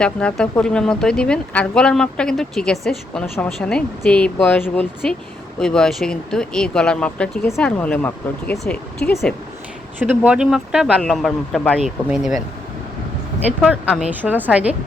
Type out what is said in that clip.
আপনারা তার পরিমাণ মতোই দিবেন। আর গলার মাপটা কিন্তু ঠিক আছে, কোনো সমস্যা নেই। যে বয়স বলছি ওই বয়সে কিন্তু এই গলার মাপটা ঠিক আছে, আর মলের মাপটাও ঠিক আছে, ঠিক আছে। শুধু বডি মাপটা বা লম্বার মাপটা বাড়িয়ে কমিয়ে নেবেন। এরপর আমি সোজা সাইডে।